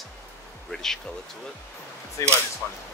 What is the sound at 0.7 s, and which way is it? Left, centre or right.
Speech, centre.